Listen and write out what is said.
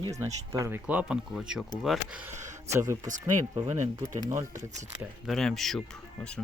Значить, перший клапан, кулачок уверх. Це випускний, повинен бути 0,35. Беремо щуп, ось.